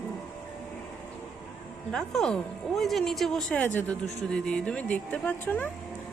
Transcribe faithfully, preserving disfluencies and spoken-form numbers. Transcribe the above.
ডাকো, ওই যে নিচে বসে আছে তো দুষ্টু দিদি, তুমি দেখতে পাচ্ছ না?